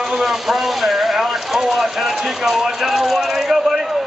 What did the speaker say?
A little prone there. Alex Kowatch and Chico. Watch out number one. There you go, buddy.